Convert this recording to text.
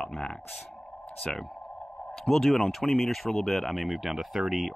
Max. So we'll do it on 20 meters for a little bit. I may move down to 30.